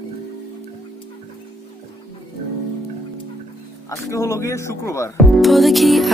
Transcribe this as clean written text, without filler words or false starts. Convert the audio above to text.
আজকে হলো গিয়ে শুক্রবার। Pull the key.